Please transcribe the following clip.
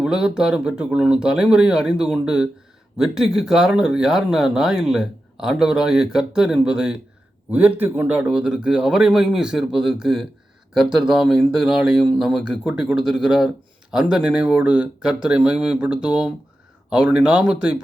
உலகத்தாரும் பெற்றுக்கொள்ளணும். தலைமுறையும் அறிந்து கொண்டு வெற்றிக்கு காரணர் யாருன்னா நான் இல்லை, ஆண்டவராகிய கர்த்தர் என்பதை உயர்த்தி கொண்டாடுவதற்கு, அவரை மகிமை சேர்ப்பதற்கு கர்த்தர் தாமே இந்த நாளையும் நமக்கு கூட்டி கொடுத்திருக்கிறார். அந்த நினைவோடு கர்த்தரை மகிமைப்படுத்துவோம். அவருடைய நாமத்தை.